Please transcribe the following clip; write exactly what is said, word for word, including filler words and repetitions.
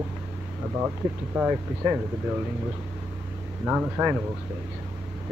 About fifty-five percent of the building was non-assignable space.